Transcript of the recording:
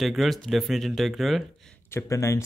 Integrals, the definite integral, chapter 9.